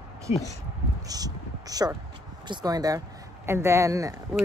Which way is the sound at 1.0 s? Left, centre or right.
Centre.